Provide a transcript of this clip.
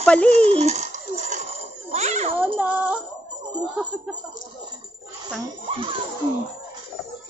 Pala eh. Lola.